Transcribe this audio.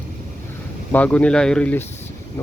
Bago nila i-release, no?